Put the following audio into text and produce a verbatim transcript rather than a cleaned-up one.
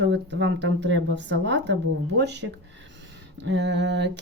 Вам там треба в салат або в борщик. Е,